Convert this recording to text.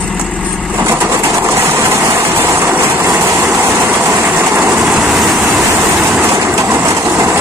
(no speech)